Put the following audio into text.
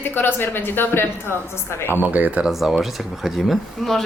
Tylko rozmiar będzie dobry, to zostawiaj. A mogę je teraz założyć, jak wychodzimy? Może.